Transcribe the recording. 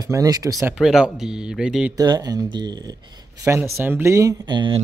I've managed to separate out the radiator and the fan assembly, and